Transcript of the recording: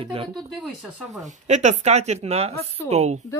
Тебе тут дивися, Самвел. Это скатерть на стол. Да.